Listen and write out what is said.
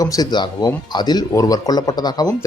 செய்ததாகவும் அதில் ஒருவர் கொல்லப்பட்டதாகவும்.